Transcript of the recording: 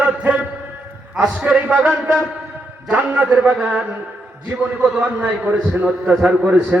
আজকের এই বাগানটা জান্নাতের বাগান। জীবনে কত অন্যায় করেছেন, অত্যাচার করেছেন।